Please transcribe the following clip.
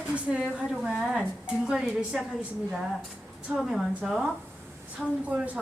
핏을 활용한 등 관리를 시작하겠습니다. 처음에 먼저 선골.